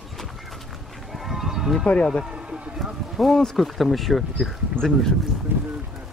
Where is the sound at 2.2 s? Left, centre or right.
Right.